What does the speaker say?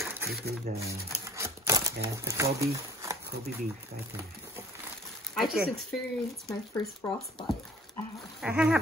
That's the Kobe beef right there. I just experienced my first frostbite.